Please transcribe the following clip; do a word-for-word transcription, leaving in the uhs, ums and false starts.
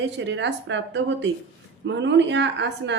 शरीरास प्राप्त होते. म्हणून या आसना.